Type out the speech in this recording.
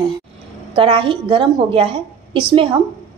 कढ़ाई गरम हो गया है, इसमें हम